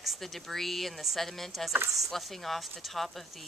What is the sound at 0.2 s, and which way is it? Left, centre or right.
Speech, centre.